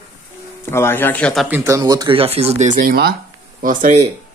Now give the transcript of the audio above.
Olha lá, já que já tá pintando o outro que eu já fiz o desenho lá. Mostra aí.